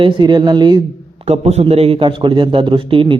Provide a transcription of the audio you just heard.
ಸೀರಿಯಲ್ನಲ್ಲಿ ಕಪ್ಪು ಸುಂದರಿಯಾಗಿ ಕಾಣಿಸ್ಕೊಂಡಿದ್ದಂಥ ದೃಷ್ಟಿ.